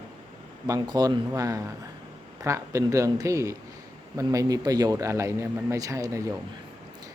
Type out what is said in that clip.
บางคนว่า พระเป็นเรื่องที่ มันไม่มีประโยชน์อะไรเนี่ยมันไม่ใช่นะโยม